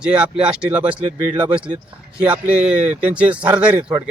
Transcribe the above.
जे आपले आष्टीला बसलेत, बीडला बसलेत, हे आपले त्यांचे सरदार आहेत थोडक्यात.